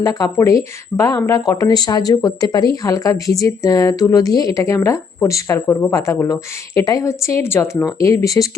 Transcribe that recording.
কাপড়ে বা আমরা কটনের সাহায্যও করতে পারি, হালকা ভিজে তুলো দিয়ে এটাকে আমরা পরিষ্কার করব পাতাগুলো। এটাই হচ্ছে এর যত্ন। এর বিশেষ।